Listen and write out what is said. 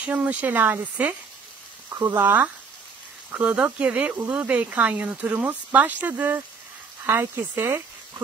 Kurşunlu Şelalesi, Kula, Kapadokya ve Ulubey Kanyonu turumuz başladı. Herkese.